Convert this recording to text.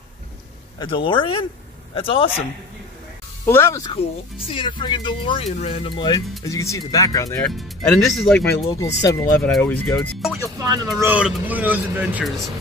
A DeLorean? That's awesome. Well, that was cool, seeing a friggin' DeLorean randomly, as you can see in the background there. And then this is like my local 7-Eleven I always go to. What you'll find on the road of the Blue Nose Adventures.